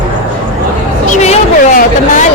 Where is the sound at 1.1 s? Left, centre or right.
Left.